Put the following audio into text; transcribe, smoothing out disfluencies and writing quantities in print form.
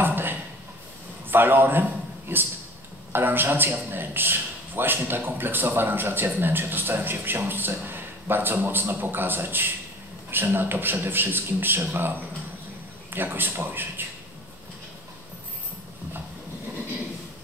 Walorem jest aranżacja wnętrz. Właśnie ta kompleksowa aranżacja wnętrz. Ja to starałem się w książce bardzo mocno pokazać, że na to przede wszystkim trzeba jakoś spojrzeć.